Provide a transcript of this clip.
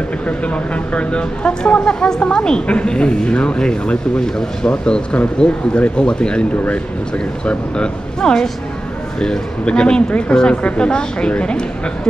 The Crypto.com card though. That's the one that has the money. Hey, you know, hey, I like the way I thought though. It's kind of, oh, we got it. Oh, I think I didn't do it right. 1 second. Sorry about that. No worries. Yeah. I mean, 3% crypto back? Are you kidding?